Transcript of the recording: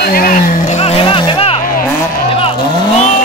Que va, que va, que va, que va.